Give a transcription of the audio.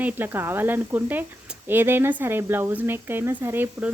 ఇట్లా కావాలనుకుంటే ఏదైనా సరే, బ్లౌజ్ నెక్ అయినా సరే ఇప్పుడు.